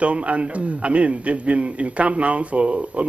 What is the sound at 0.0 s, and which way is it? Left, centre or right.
A man's voice, right.